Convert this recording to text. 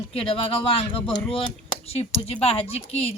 केलं बघा वांग भरून शेपूची भाजी केली.